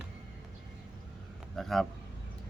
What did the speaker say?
นะครับ